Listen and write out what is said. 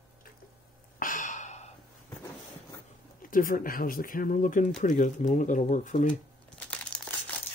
Different. How's the camera looking? Pretty good at the moment. That'll work for me.